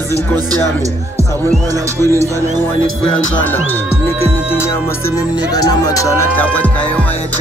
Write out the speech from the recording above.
Nkosi yami, tshama yi vona kwini mbyana yin'wana yi fuya mbyana? Mnyikeni tinyama se mi mnyika na mabyala, dlakwa dlayiwa.